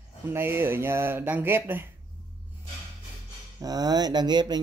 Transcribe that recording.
Hôm nay ở nhà đang ghép đây. Đấy, đang ghép đây.